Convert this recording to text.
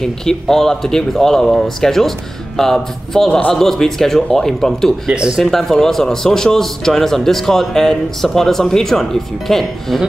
Can keep all up to date with all our schedules, follow our uploads, be it scheduled or impromptu. Yes. At the same time, follow us on our socials, join us on Discord, and support us on Patreon if you can.